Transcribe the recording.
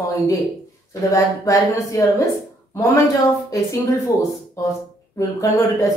Point A. So the Varignon's theorem is moment of a single force, or we'll convert it as